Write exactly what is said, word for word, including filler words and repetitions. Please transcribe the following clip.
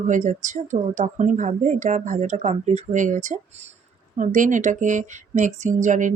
হয়ে যাচ্ছে, তো তখনই ভাববে এটা ভাজাটা কমপ্লিট হয়ে গেছে। দেন এটাকে মিক্সিং জারে।